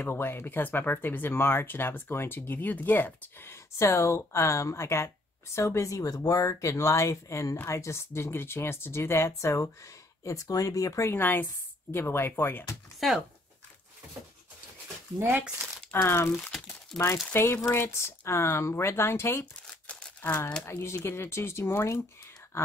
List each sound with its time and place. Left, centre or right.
0.1 s speech: left
3.7 s a woman's voice: left
13.0 s speech: centre
15.1 s speech: right
15.9 s a woman's voice: left
16.9 s speech: centre
17.3 s a woman's voice: left
19.9 s a sound: centre
20.6 s a woman's voice: left